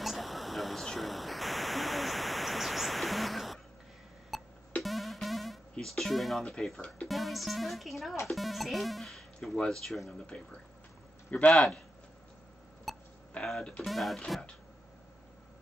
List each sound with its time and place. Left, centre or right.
0.0 s static: centre
4.3 s music: centre
7.1 s speech: centre
10.1 s a man's voice: centre
11.5 s speech: centre
12.9 s hiccup: centre
13.4 s speech: centre